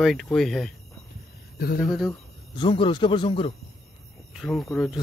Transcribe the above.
White कोई है। देखो देखो देखो, जूम करो उसके ऊपर, जूम करो, जूम करो।